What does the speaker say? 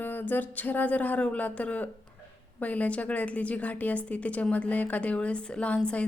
जर छरा जर हरवला तर बैलाच्या गळ्यातली जी घाटी असते त्याच्यामधलं एखाद्या वेळेस लहान साईज.